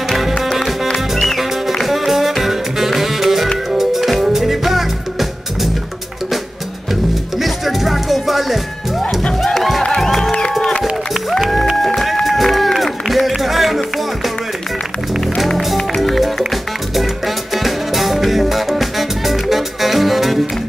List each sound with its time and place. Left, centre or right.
0.4 s music: centre
7.3 s music: centre
9.8 s music: centre
10.8 s music: centre
15.3 s music: centre